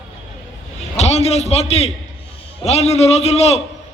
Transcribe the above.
Congress party రానున్న రోజుల్లో.